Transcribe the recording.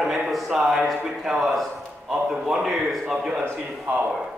Sacramental signs which tell us of the wonders of your unseen power.